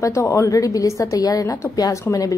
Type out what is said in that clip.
पर तो ऑलरेडी बिरिस्ता तैयार है ना, तो प्याज को मैंने।